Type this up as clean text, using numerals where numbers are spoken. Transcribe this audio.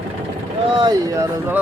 Ai, aro.